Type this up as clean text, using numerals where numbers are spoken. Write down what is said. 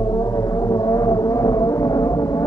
(no speech)